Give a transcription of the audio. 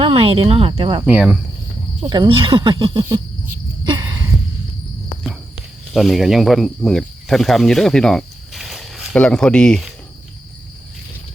มาใหม่เด้เนาะแต่ว่า เมียน มันก็มีน้อย ตอนนี้ก็ยังพอมืดท่านคำอยู่เด้อพี่น้อง กำลังพอดี